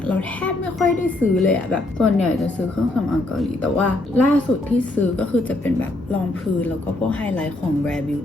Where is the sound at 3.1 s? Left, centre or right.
Centre.